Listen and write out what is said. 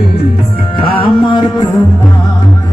আমার তোমার।